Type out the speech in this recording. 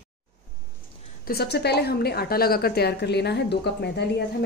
तो सबसे पहले हमने आटा लगाकर तैयार कर लेना है। 2 कप मैदा लिया था।